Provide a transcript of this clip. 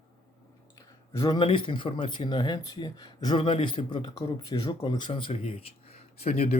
Журналіст інформаційної агенції, журналісти проти корупції Жук Олександр Сергійович. Сьогодні.